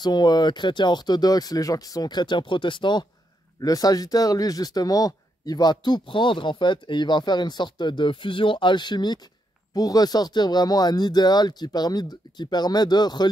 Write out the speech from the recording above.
Sont chrétiens orthodoxes, les gens qui sont chrétiens protestants. Le Sagittaire, lui, justement, il va tout prendre en fait et il va faire une sorte de fusion alchimique pour ressortir vraiment un idéal qui permet de relier.